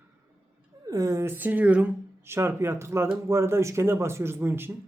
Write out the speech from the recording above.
Siliyorum. Çarpıya tıkladım. Bu arada üçgene basıyoruz bunun için.